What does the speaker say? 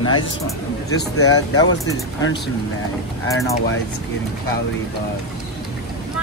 I just want, just that was the concern. I don't know why it's getting cloudy, but.